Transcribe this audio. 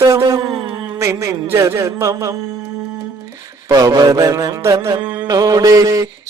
നിൻ ജന്മം. പവനൻ തന്നോടെ.